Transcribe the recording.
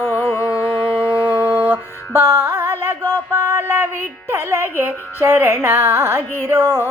Balagopala ವಿಠಲಗೆ ಶರಣಾಗಿರೋ.